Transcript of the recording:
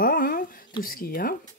Hein, tout ce qu'il y a.